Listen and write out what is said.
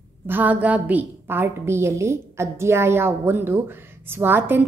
ಭಾಗ B, part ಬಿಯಲ್ಲಿ ಅಧ್ಯಾಯ 1 ಸ್ವಾತಂತ್ರ್ಯ.